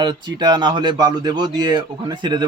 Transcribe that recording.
চিটা না হলে বালু দেবো, দিয়ে ওখানে ছেড়ে দেবো।